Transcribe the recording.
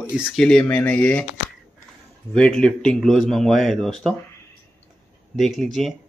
इसके लिए मैंने ये weight lifting gloves मंगवाया है दोस्तों, देख लीजिए।